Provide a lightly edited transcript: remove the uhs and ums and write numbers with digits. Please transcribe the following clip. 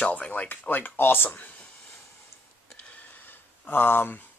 Shelving, like awesome.